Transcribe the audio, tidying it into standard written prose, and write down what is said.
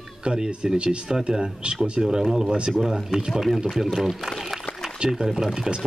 Care este necesitatea și Consiliul Raional va asigura echipamentul pentru cei care practică sport.